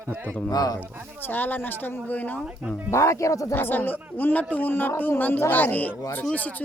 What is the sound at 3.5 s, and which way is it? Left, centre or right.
A man's voice, left.